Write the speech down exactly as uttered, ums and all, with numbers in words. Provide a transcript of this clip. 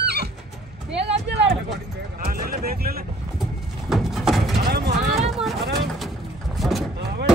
हाँ ले ले, बैग ले ले। आराम आराम आराम।